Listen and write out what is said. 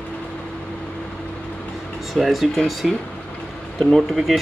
So as you can see, the notification.